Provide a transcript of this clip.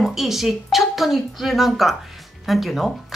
もいいし、ちょっと日中なんか、なんていうの？